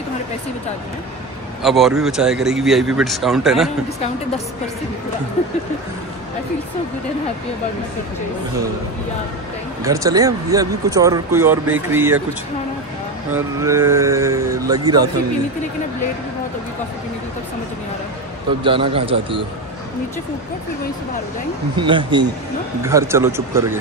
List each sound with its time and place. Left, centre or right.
1.6 s speech: centre
9.8 s speech: centre
13.3 s speech: centre
18.6 s speech: centre
21.7 s speech: centre